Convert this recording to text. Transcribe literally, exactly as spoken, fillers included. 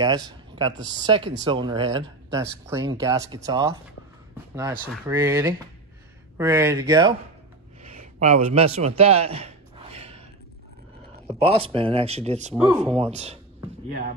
Guys, got the second cylinder head, nice and clean, gaskets off, nice and pretty, ready to go. When I was messing with that, the boss man actually did some work for once. Yeah.